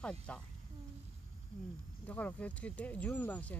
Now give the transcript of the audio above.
かった。うん。だから気をつけて、順番して。